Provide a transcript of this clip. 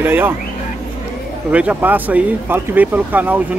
Aí, ó. Aproveita e já passa aí. Fala que veio pelo canal Júnior.